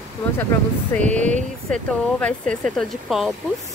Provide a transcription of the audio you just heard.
Vou mostrar pra vocês. O setor vai ser setor de copos.